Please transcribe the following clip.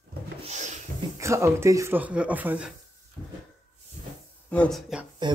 Ik ga ook deze vlog weer afsluiten. Want ja,